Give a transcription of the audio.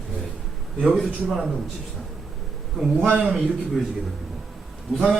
네. 여기서 출발한다고 칩시다. 그럼 우하향하면 이렇게 그려지게 될 거고 우상향.